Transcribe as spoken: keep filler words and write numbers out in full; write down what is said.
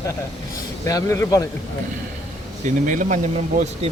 Family ട്രിപ്പാണ്. സിനിമയിൽ Manjummel boys.